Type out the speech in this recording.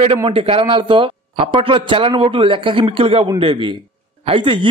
వంటి కారణాలతో అప్పట్లో చల్లని ఓట్లు లెక్కకి మిక్కిలుగా ఉండేవి. అయితే ఈ